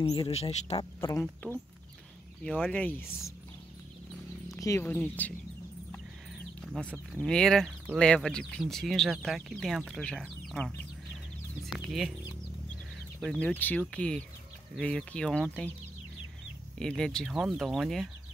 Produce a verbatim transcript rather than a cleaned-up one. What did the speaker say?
O dinheiro já está pronto. E olha isso. Que bonitinho. A nossa primeira leva de pintinho já tá aqui dentro já, ó. Esse aqui foi meu tio que veio aqui ontem. Ele é de Rondônia.